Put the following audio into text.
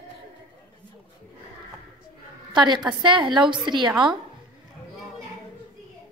طريقه سهلة وسريعة.